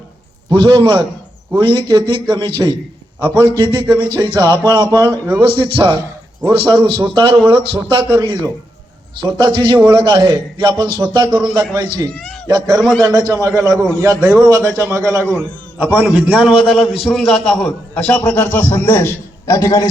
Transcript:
पूजो मत, कोई केती कमी छेई। आपण केती कमी छेई छा, आपण आपण व्यवस्थित छा। ओर सारू स्वतःर ओळख स्वतः कर लीजो। स्वतःची जी ओळख आहे ती आपण स्वतः करून दाखवायची. या कर्मकांडाच्या मागे लागून, या दैववादाच्या मागे लागून आपण विज्ञानवादाला विसरून जात आहोत, अशा प्रकारचा संदेश या ठिकाणी.